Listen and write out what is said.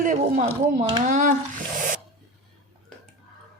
দেবো মা গো মা।